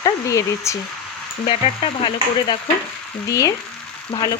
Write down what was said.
দিয়ে দিচ্ছি। ব্যাটারটা ভালো করে দেখো দিয়ে ভালো।